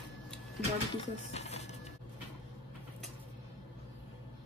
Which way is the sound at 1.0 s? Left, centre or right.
Centre.